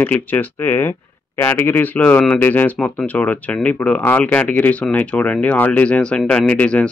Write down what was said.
Click చేస్తే కేటగిరీస్లో ఉన్న designs మొత్తం చూడొచ్చండి. ఇప్పుడు ఆల్ కేటగిరీస్ ఉన్నాయి చూడండి. ఆల్ డిజైన్స్ అంటే అన్ని డిజైన్స్.